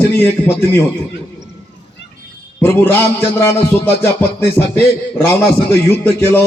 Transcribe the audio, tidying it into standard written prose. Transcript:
एक पत्नी होती. प्रभू रामचंद्रानं स्वतःच्या पत्नीसाठी रावणासंग युद्ध केलं.